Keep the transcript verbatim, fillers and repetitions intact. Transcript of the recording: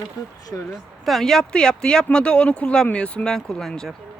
Tut şöyle. Tamam, yaptı yaptı, yapmadı onu kullanmıyorsun, ben kullanacağım.